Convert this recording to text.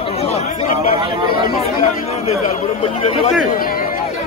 Sikkim baa ngi borom ba ñu ndeysaan, borom ba ñu.